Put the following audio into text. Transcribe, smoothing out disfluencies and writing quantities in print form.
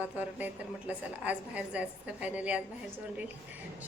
वातावरण आहे, तर म्हटलं चला आज बाहेर जायचं. तर फायनली आज बाहेर जाऊन रील.